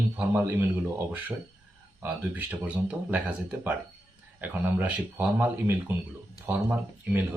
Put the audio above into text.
Informal ইমেলগুলো অবশ্যই 2 পৃষ্ঠা পর্যন্ত লেখা যেতে পারে। এখন আমরা আসি ফর্মাল ইমেল কোনগুলো। Formal email.